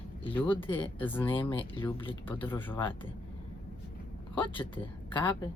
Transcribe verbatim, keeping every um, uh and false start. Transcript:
Люди з ними люблять подорожувати. Хочете кави?